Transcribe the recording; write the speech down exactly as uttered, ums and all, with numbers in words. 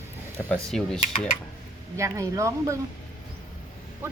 แต่ปลาซิวนี่เสียบ อยากให้ลองเบิ่ง